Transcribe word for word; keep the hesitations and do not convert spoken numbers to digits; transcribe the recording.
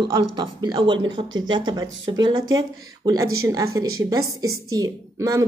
الألطف. بالأول بنحط ال the تبعت ال superlative وال addition آخر إشي بس st ما.